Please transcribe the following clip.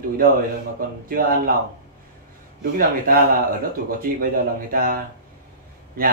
Tuổi đời rồi mà còn chưa an lòng. Đúng là người ta là ở lứa tuổi của chị bây giờ là người ta nhà.